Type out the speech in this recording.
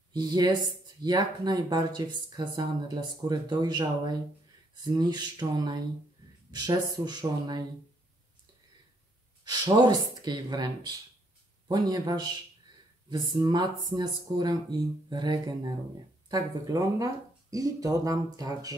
Jest jak najbardziej wskazany dla skóry dojrzałej, zniszczonej, przesuszonej, szorstkiej wręcz, ponieważ wzmacnia skórę i regeneruje. Tak wygląda i dodam także.